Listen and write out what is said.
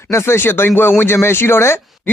28သိန်းခွဲဝန်းကျင်ပဲရှိတော့တယ်။